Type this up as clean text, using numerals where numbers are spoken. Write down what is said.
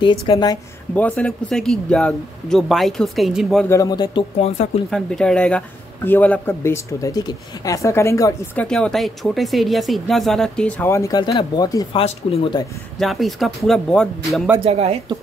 तेज़ करना है। बहुत से लोग पूछते हैं कि जो बाइक है उसका इंजन बहुत गर्म होता है तो कौन सा cooling fan better रहेगा, ये वाला आपका बेस्ट होता है, ठीक है। ऐसा करेंगे और इसका क्या होता है, छोटे से एरिया से इतना ज़्यादा तेज़ हवा निकलता है ना, बहुत ही फास्ट कूलिंग होता है। जहाँ पे इसका पूरा बहुत लंबा जगह है तो।